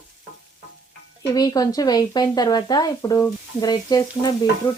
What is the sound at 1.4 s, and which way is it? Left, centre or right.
Speech, centre.